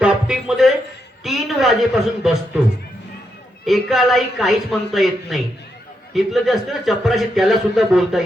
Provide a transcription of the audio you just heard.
टॉपटीप मध्ये 3 वाजेपासून बसतो, एकालाही काहीच म्हणता येत नाही. तिथलं जे असतं ना चपराशी, त्याला सुद्धा बोलता.